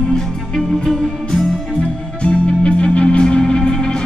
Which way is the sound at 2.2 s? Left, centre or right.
Left.